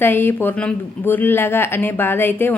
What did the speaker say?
పూర్ణం బూరెల్లాగా అనే బాధ అయితే.